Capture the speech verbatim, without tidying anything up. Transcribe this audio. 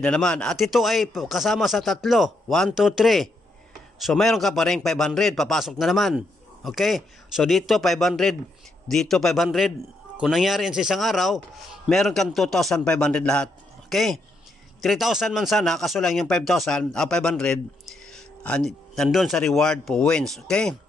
Na naman. At ito ay kasama sa tatlo. one, two, three. So mayroon ka pa rin five hundred. Papasok na naman. Okay? So dito five hundred. Dito five hundred. Kung nangyari yan sa isang araw, meron kang two thousand five hundred lahat. Okay? three thousand man sana, kaso lang yung five thousand, ah, five hundred, ah, nandun sa reward points. Okay?